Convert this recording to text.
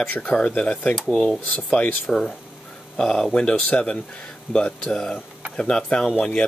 Capture card that I think will suffice for Windows 7, but have not found one yet.